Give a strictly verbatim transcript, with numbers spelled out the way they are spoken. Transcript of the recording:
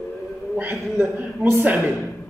واحد المستعمل.